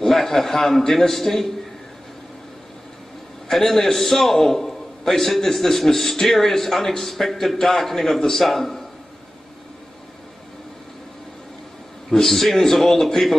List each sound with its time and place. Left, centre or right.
0.1 s a man's voice: centre
3.4 s a man's voice: centre
12.1 s a man's voice: centre